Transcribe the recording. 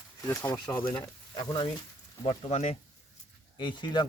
সেটা সমস্যা হবে না। এখন আমি বর্তমানে এই শ্রীলঙ্কা।